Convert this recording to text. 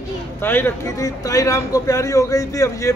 ताई रखी थी, ताई राम को प्यारी हो गई थी, अब ये।